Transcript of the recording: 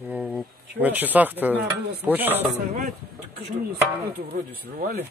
Ну, на часах-то по часам. Сорвать? Почему не сорвать? Это вроде срывали.